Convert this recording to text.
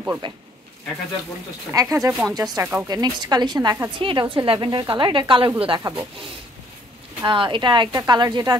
পড়বে 1050 টাকা। 1050 টাকা। ওকে, নেক্সট কালেকশন দেখাচ্ছি। এটা হচ্ছে ল্যাভেন্ডার কালার। এটা কালারগুলো দেখাবো। এটা একটা কালার যেটা।